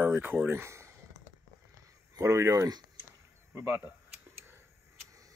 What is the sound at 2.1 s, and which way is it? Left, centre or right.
Speech, right.